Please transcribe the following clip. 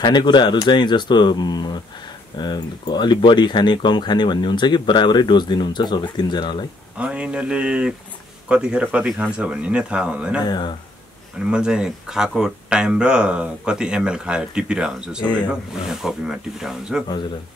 खानेकुराहरू चाहिँ जस्तो अलिक बढी खाने कम खाने भन्ने हुन्छ कि बराबरै डोज दिनुहुन्छ सबै तिनजनालाई? यिनीहरूले कतिखेर कति खान्छ भन्ने नै थाहा हुँदैन। अनि मैले चाहिँ खाएको टाइम र कति एमएल खायो टिपिरहेको हुन्छु सबैको, यहाँ कपीमा टिपिरहेको हुन्छु। हजुर।